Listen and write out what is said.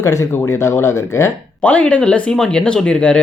கிடைச்சிருக்கக்கூடிய தகவலாக இருக்கு. பல இடங்களில் சீமான் என்ன சொல்லியிருக்காரு